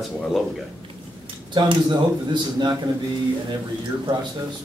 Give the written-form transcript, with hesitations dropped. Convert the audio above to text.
I love the guy. Tom, is the hope that this is not going to be an every year process?